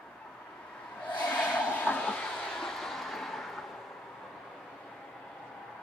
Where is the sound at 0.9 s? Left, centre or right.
Left.